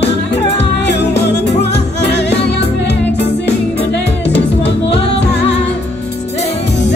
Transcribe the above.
Wanna cry. You wanna cry. And now you beg to see me dance just one more time.